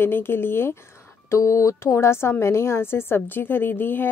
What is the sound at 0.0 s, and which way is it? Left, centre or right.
Speech, left.